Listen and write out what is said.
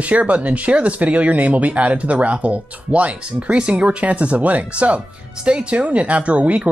Share button and share this video, your name will be added to the raffle twice, increasing your chances of winning. So stay tuned, and after a week, we're